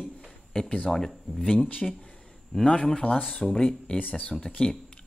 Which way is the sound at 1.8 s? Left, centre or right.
Left.